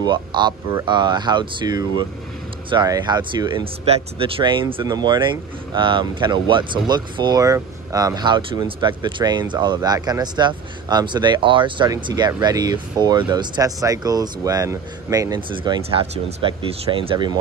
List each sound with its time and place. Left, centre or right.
0.0 s speech: centre